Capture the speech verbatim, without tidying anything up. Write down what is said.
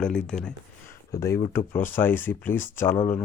ಇಡಲಿದ್ದೇನೆ. So ದಯವಿಟ್ಟು ಪ್ರೋತ್ಸಾಹಿಸಿ please ಚಾನಲನ್ನು.